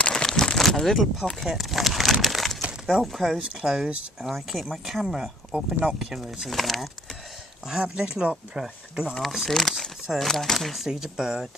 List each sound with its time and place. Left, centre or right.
0.0 s a sound: centre
2.2 s crumpling: centre
2.9 s speech: centre
7.8 s speech: centre
9.2 s speech: centre